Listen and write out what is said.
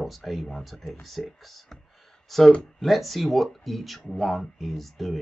A1 to A6. So let's see what each one is doing.